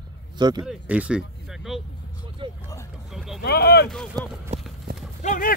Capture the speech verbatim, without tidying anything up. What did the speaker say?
Circuit, A C. Go, go, go, go, go, go. Go, Nick!